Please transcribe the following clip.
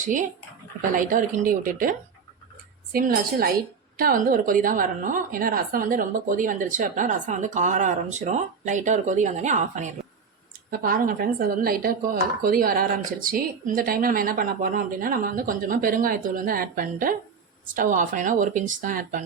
இப்போ லைட்டாக ஒரு கிண்டி விட்டுட்டு சிம்மில் வச்சு லைட்டாக வந்து ஒரு கொதி தான் வரணும். ஏன்னா ரசம் வந்து ரொம்ப கொதி வந்துருச்சு அப்படின்னா ரசம் வந்து கார ஆரம்பிச்சிரும். லைட்டாக ஒரு கொதி வந்தோடனே ஆஃப் பண்ணிடலாம். இப்போ பாருங்கள் ஃப்ரெண்ட்ஸ், அது வந்து லைட்டாக கொதி வர ஆரம்பிச்சிருச்சு. இந்த டைமில் நம்ம என்ன பண்ண போகிறோம் அப்படின்னா, நம்ம வந்து கொஞ்சமாக பெருங்காயத்தூள் வந்து ஆட் பண்ணிட்டு ஸ்டவ் ஆஃப் பண்ணிடலாம். ஒரு பிஞ்ச் தான் ஆட் பண்ணணும்.